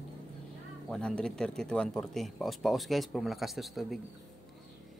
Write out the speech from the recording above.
130 to 140. Paos-paos guys, pero malakas to sa tubig.